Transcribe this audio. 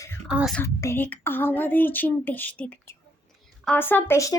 Asaf bebek ağladığı için 5'te bitiyor. Asaf 5'te.